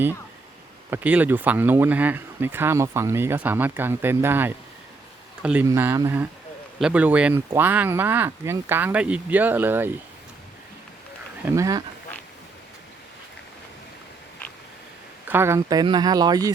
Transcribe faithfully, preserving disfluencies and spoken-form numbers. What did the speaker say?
เมื่อกี้เราอยู่ฝั่งนู้นนะฮะนี่ข้ามมาฝั่งนี้ก็สามารถกางเต็นท์ได้ ก็ริมน้ำนะฮะ และบริเวณกว้างมาก ยังกางได้อีกเยอะเลย เห็นไหมฮะ ค่ากางเต็นท์นะฮะร้อยยี่